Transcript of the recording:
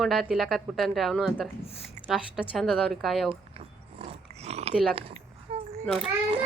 ತಿಲ್ಲಕತ್ ಬಿಟ್ಟನ್ರಿ ಅವನು ಅಂತಾರೆ. ಅಷ್ಟು ಚಂದ ಅದಾವ್ರಿ ಕಾಯಿ ಅವು ತಿಲ್ಲಕ್ ನೋಡ್ರಿ.